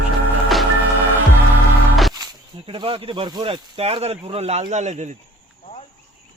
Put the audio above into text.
शकता. इकडे बघा किती भरपूर आहेत, तयार झाले, पूर्ण लाल झाले ते.